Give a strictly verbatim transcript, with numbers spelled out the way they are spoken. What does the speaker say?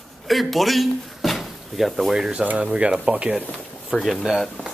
Hey, buddy! We got the waders on. We got a bucket, friggin' net.